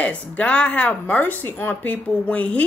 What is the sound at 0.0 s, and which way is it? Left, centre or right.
Speech, centre.